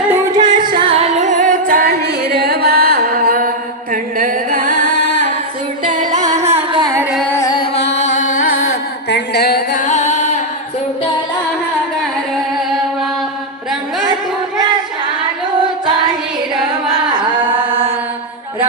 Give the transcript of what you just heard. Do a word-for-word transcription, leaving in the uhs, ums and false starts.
तुझ्या शालूचा हिरवा, थंडगार सुटला हा गारवा, थंडगार सुटला हा गारवा. रंग तुझ्या शालूचा हिरवा.